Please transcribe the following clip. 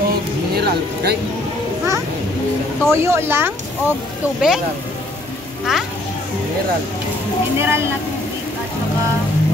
Mineral, kay? Ha? Toyo lang o tubig? Ha? Mineral. Mineral na tubig at saka.